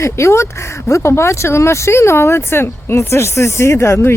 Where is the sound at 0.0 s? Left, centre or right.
Left.